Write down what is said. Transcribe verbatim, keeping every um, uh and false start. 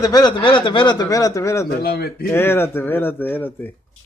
Espérate, espérate, espérate, espérate, espérate. No la metí. Espérate, espérate, espérate.